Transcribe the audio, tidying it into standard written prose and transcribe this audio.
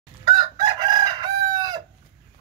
(no speech)